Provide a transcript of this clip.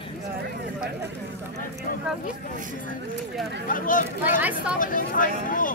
Bro, he's like, I saw when you were talking.